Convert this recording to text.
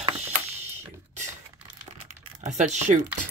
Shoot. I said shoot.